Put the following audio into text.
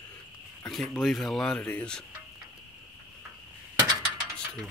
I can't believe how light it is. It's still